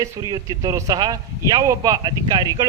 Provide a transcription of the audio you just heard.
ಸುರಿಯುತ್ತಿದ್ದರೂ ಸಹ ಯಾವೊಬ್ಬ ಅಧಿಕಾರಿಗಳು.